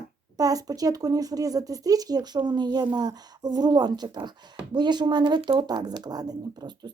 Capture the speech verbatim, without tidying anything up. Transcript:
Спочатку, ніж різати стрічки, якщо вони є на, в рулончиках. Бо є ж у мене, видите, отак закладені просто.